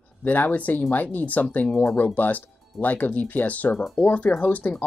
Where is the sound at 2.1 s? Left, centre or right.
Left.